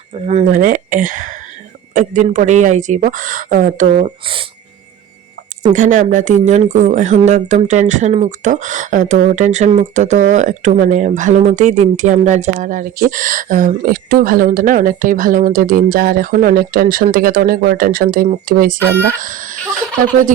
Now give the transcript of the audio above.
মানে একদিন পরেই আই যাব। তো এখানে আমরা তিনজন এখন একদম টেনশন মুক্ত। তো টেনশন মুক্ত তো একটু মানে ভালো মতোই দিনটি আমরা যার আর কি, একটু ভালো মতো না, অনেকটাই ভালো মতো দিন যার। এখন অনেক টেনশন থেকে তো অনেক বড় টেনশন থেকে মুক্তি পাইছি আমরা। তারপরে।